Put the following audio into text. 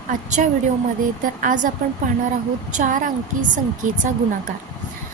आजच्या व्हिडिओमध्ये तर आज आपण पाहणार आहोत चार अंकी संख्येचा गुणाकार.